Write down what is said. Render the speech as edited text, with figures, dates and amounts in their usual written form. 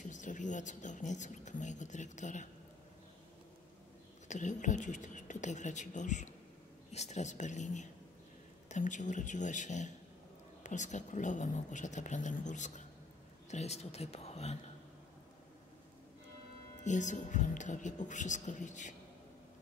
Uzdrowiła cudownie córkę mojego dyrektora, który urodził się tutaj w Raciborzu, jest teraz w Berlinie, tam gdzie urodziła się polska królowa Małgorzata Brandenburska, która jest tutaj pochowana. Jezu, ufam Tobie, Bóg wszystko widzi.